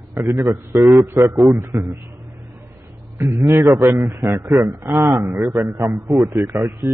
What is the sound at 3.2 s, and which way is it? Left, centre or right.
A man's voice, right.